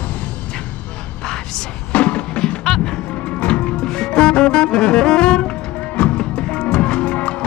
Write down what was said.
5, 6, up.